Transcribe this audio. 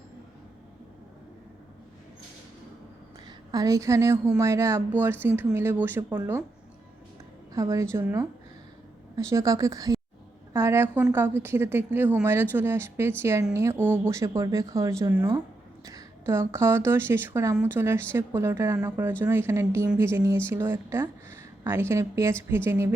আর এখানে হুমায়রা, আব্বু আর সিন্ধু মিলে বসে পড়লো খাবারের জন্য। আসলে কাউকে খাই আর এখন কাউকে খেতে দেখলে হুমায়রা চলে আসবে চেয়ার নিয়ে, ও বসে পড়বে খাওয়ার জন্য। তো খাওয়া দাওয়া শেষ করে আম্মু চলে আসছে পোলাওটা রান্না করার জন্য। এখানে ডিম ভেজে নিয়েছিল একটা, আর এখানে পেঁয়াজ ভেজে নেবে।